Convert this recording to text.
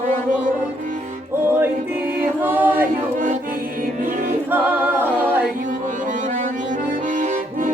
Ой ти гаю, ти мій гаю.